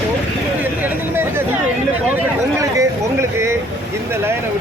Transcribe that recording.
உங்களுக்கு இந்த லைனை.